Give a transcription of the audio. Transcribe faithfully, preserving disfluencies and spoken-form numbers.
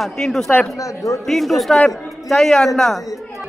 तीन to stipe तीन to stipe चाहिए अन्ना।